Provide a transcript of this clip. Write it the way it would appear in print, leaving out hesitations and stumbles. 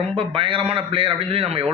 ரொம்ப பயங்கரமான பிளேயர் அப்படின்னு சொல்லி நம்ம.